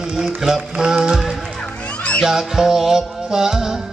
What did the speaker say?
กลับมา จากขอบฟ้า